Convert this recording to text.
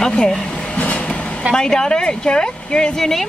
Okay. My daughter, Jarek, is your name?